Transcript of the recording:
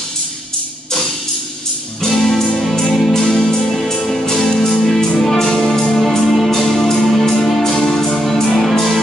(no speech)